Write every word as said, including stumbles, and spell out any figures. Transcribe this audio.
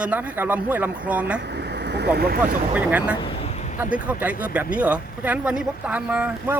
มน้ำให้กับลำห้วยลำคลองนะผมบอกหลวงพ่อสงบไปอย่างนั้นนะ ท่านถึงเข้าใจเออแบบนี้เหรอเพราะฉะนั้นวันนี้ผมตามมาเมื่อ